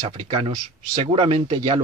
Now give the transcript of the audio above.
Africanos seguramente ya lo